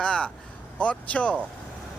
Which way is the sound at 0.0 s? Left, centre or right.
Centre.